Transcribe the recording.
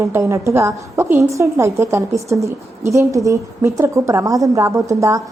అయినట్టుగా ఒక ఇన్సిడెంట్లో అయితే కనిపిస్తుంది. ఇదేంటిది, మిత్రకు ప్రమాదం రాబోతుందా?